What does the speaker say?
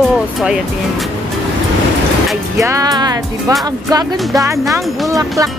So, ayan din. Ayan, diba? Ang gaganda ng bulaklak.